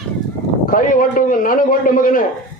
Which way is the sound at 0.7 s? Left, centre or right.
Left.